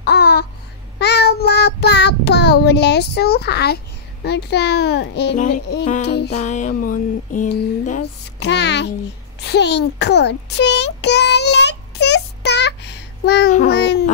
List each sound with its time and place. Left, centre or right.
0.0 s babbling: left
0.9 s child singing: left
6.0 s music: left
6.3 s a sound: left
8.5 s a child's voice: left
9.5 s a sound: left
13.7 s babbling: left